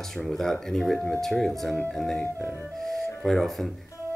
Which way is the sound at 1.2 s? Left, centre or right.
Centre.